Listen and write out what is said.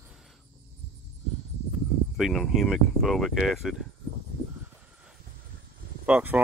Feeding them humic and fulvic acid. Fox Farm.